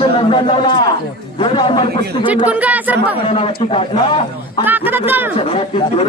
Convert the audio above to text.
चिटकून काय सर काकदात घालून.